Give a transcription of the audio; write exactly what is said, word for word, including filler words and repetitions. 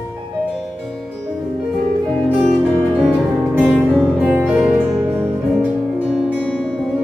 (no speech)